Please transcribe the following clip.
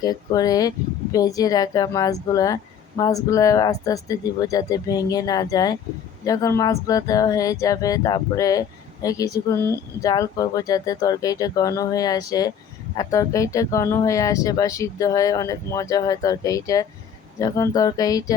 এক করে ভেজে রাখা মাছগুলা আস্তে আস্তে দিব যাতে ভেঙে না যায়। যখন মাছগুলো দেওয়া হয়ে যাবে তারপরে কিছুক্ষণ জাল করব যাতে তরকারিটা ঘন হয়ে আসে। আর তরকারিটা ঘন হয়ে আসে বা সিদ্ধ হয়, অনেক মজা হয় তরকারিটা। যখন তরকারিটা।